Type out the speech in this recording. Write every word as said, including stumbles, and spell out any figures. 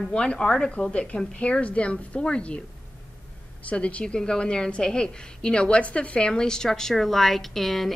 One article that compares them for you so that you can go in there and say, hey, you know, what's the family structure like in